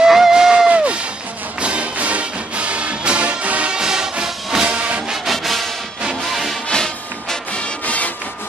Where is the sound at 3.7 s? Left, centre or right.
Centre.